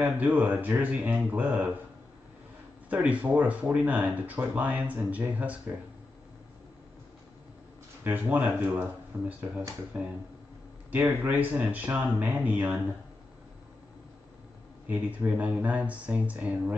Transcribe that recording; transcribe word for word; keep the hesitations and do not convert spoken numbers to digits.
Abdullah, jersey and glove. thirty-four of forty-nine, Detroit Lions and Jay Husker. There's one Abdullah for Mister Husker fan. Garrett Grayson and Sean Mannion. eighty-three of ninety-nine, Saints and Rams.